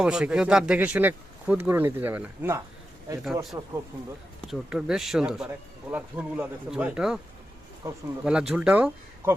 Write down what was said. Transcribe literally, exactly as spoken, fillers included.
অবশ্যই কেউ তার দেখে শুনে খুদ গরু নিতে যাবে না। না, এই চোর খুব সুন্দর। চোরটোর বেশ সুন্দর। একবারে গলার ঝুলগুলো দেখছেন ভাই, ঝুলটাও খুব সুন্দর। গলার ঝুলটাও। খুব।